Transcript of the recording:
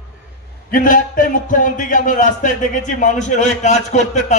কিন্তু একটাই মুখ্যমন্ত্রীকে আমরা রাস্তায় দেখেছি মানুষের হয়ে কাজ করতে।